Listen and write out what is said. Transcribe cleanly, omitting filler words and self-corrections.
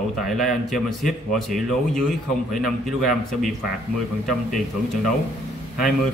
Tại Lion Championship, võ sĩ lố dưới 0,5 kg sẽ bị phạt 10% tiền thưởng trận đấu, 20.